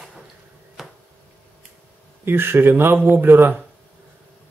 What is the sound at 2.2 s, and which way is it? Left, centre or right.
Speech, right.